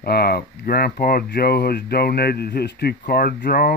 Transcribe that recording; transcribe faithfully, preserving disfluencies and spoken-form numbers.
Uh, Grandpa Joe has donated his two card draws.